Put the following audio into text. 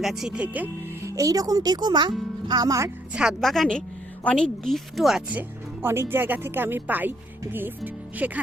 গাছি থেকে। এইরকম টেকোমা আমার ছাদ বাগানে অনেক গিফটও আছে, অনেক জায়গা থেকে আমি পাই গিফট। সেখান।